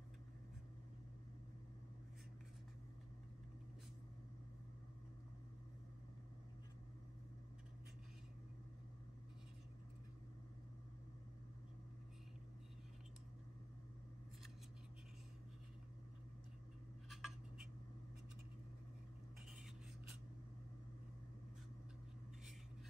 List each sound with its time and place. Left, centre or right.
17.1 s cutlery: centre